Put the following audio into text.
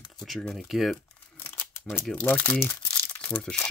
what you're going to get. Might get lucky. It's worth a shot.